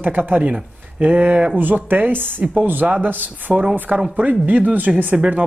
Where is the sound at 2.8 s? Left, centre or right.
Right.